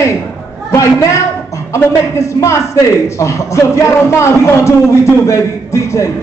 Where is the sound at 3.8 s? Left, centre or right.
Left.